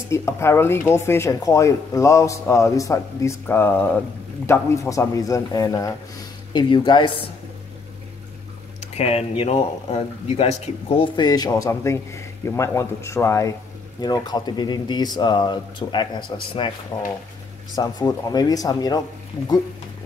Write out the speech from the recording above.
Apparently goldfish and koi loves this duckweed for some reason, and if you guys can, you know, you guys keep goldfish or something, you might want to try, you know, cultivating these to act as a snack or some food, or maybe some, you know, good.